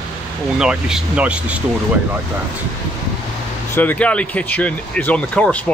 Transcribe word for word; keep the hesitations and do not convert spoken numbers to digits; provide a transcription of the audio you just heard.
All nicely, nicely stored away like that. So the galley kitchen is on the corresponding